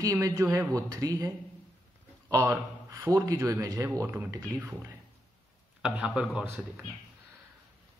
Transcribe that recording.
की इमेज जो है वो 3 है और 4 की जो इमेज है वो ऑटोमेटिकली 4 है। अब यहां पर गौर से देखना।